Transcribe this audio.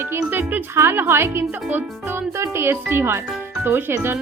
কিন্তু একটু ঝাল হয়, কিন্তু অত্যন্ত টেস্টি হয়। তো সেজন্য।